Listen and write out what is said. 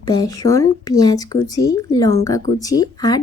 বেসন, পেঁয়াজ কুচি, লঙ্কা কুচি আর